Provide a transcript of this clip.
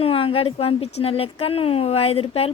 నువ్వు అంగడికి పంపించిన లెక్క నువ్వు 5 రూపాయలు.